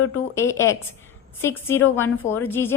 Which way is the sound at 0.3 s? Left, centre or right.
Centre.